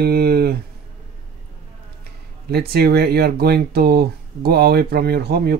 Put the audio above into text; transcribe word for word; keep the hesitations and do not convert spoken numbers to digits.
Let's say where you are going to go away from your home, you